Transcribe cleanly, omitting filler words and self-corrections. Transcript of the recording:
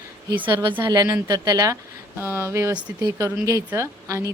हे सर्व झाल्यानंतर त्याला व्यवस्थित हे करून घ्यायचं आणि.